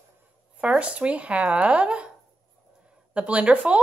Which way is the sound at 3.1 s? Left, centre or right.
Centre.